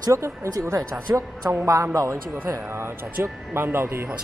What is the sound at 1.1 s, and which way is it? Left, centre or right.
Speech, right.